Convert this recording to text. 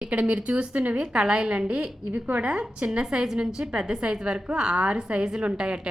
ఇక్కడ మీరు చూస్తున్నవి కళాయిలండి. ఇవి కూడా చిన్న సైజు నుంచి పెద్ద సైజు వరకు 6 సైజులు ఉంటాయట.